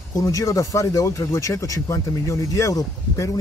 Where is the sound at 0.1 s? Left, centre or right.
Left.